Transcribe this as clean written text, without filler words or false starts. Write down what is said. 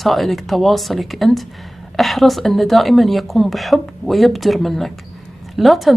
رسائلك، تواصلك أنت، احرص أنه دائما يكون بحب ويبدر منك. لا.